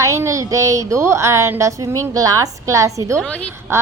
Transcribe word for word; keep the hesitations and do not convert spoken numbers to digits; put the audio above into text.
Final day ಇದು and swimming last class ಇದು.